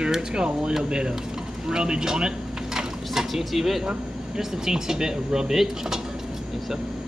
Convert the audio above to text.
It's got a little bit of rubbage on it. Just a teensy bit, huh? Just a teensy bit of rubbage. Think so?